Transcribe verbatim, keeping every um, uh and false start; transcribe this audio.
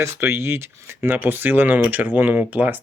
Стоїть на посиленому червоному пластику.